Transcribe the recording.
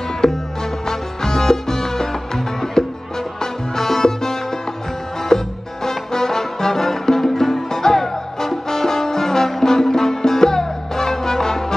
(no speech)